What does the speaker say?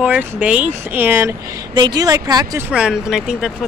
Force Base, and they do like practice runs, and I think that's what